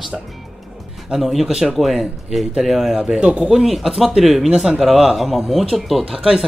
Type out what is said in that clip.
した。井の頭公園、イタリアン安倍と、ここに集まってる皆さんからは、まあ、もうちょっと高い。